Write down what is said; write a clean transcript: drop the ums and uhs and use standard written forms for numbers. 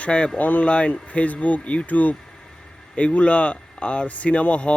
সাহেব, online, Facebook, YouTube এগুলা আর cinema hall.